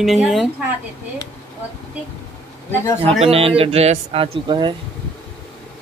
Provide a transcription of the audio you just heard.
नहीं है। यहाँ पर नयन का ड्रेस आ चुका है।